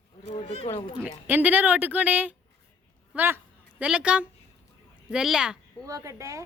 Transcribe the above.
എന്തിനാ റോട്ടിക്ക് പോണേ? വാ, ഇതെല്ലക്കാം ഇതല്ല. പൂവൊക്കെ.